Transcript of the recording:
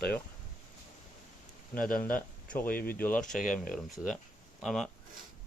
Da yok. Bu nedenle çok iyi videolar çekemiyorum size. Ama